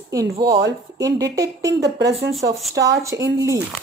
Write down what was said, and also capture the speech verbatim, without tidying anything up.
Involved in detecting the presence of starch in leaf.